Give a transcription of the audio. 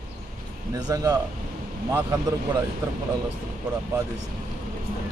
నిజంగా మాకందరూ కూడా ఇతర కులాలస్తులు కూడా బాధేసింది.